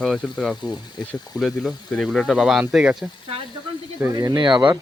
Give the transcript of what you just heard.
হয়েছিল, তো কাকু এসে খুলে দিল। তো রেগুলেটরটা বাবা আনতে গেছে, তো এনে আবার।